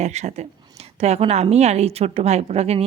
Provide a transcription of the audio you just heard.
একসাথে। তো এখন আমি আর এই ছোট্ট ভাইপোটাকে নিয়ে।